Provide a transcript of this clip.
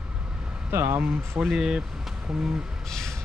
Da, am folie cum.